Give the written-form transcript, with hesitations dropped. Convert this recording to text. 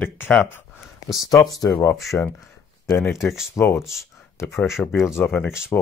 The cap stops the eruption, then it explodes. The pressure builds up and explodes.